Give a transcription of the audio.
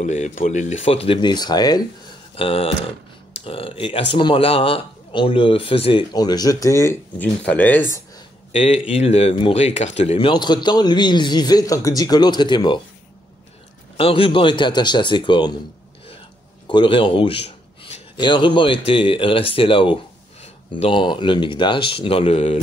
Les fautes des Bnei Israël. Et à ce moment-là, on le jetait d'une falaise et il mourait écartelé. Mais entre-temps, lui, il vivait tant que dit que l'autre était mort. Un ruban était attaché à ses cornes, coloré en rouge. Et un ruban était resté là-haut, dans le Mikdash, dans le